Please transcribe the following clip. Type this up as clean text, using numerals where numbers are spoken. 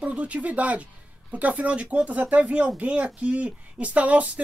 Produtividade. Porque afinal de contas, até vir alguém aqui instalar o sistema.